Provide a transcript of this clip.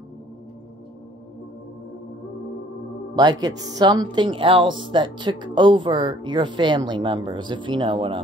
Like it's something else that took over your family members, if you know what I'm